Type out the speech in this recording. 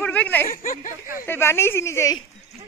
করবে নাই, তাই বানিয়েছি নিজেই।